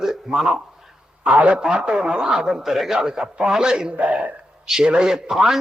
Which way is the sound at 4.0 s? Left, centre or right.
Right.